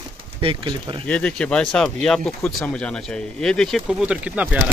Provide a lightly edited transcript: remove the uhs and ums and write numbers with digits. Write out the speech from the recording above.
एक क्लिपर है। ये देखिए भाई साहब, ये आपको खुद समझ आना चाहिए। ये देखिए कबूतर कितना प्यारा।